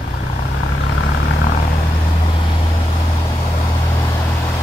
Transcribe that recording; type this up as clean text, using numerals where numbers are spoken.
(no speech)